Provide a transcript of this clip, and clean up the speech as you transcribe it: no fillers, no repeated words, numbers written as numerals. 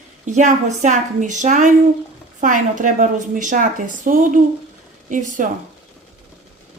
Я го сяк мішаю, файно треба розмішати соду і все.